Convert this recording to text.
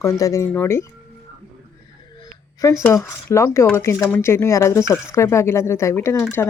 ಇದ್ದೀನಿ ನೋಡಿ ಫ್ರೆಂಡ್ಸ್. ವ್ಲಾಗ್ಗೆ ಹೋಗೋಕ್ಕಿಂತ ಮುಂಚೆ ಇನ್ನೂ ಯಾರಾದರೂ ಸಬ್ಸ್ಕ್ರೈಬ್ ಆಗಿಲ್ಲ ಅಂದರೆ ದಯವಿಟ್ಟು ನನ್ನ ಚಾನಲ್.